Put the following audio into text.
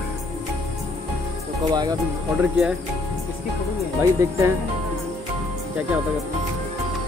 तो कब आएगा? अभी ऑर्डर किया है इसकी फोटो नहीं है भाई, देखते हैं क्या क्या होता है।